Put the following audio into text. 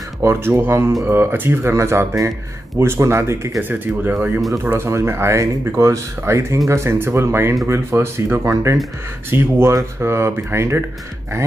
और जो हम अचीव करना चाहते हैं वो इसको ना देख के कैसे अचीव हो जाएगा, ये मुझे थोड़ा समझ में आया ही नहीं। Because I think a sensible mind will first see the content, see who are behind it.